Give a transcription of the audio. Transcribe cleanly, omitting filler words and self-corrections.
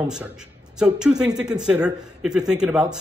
Homesearch. So two things to consider if you're thinking about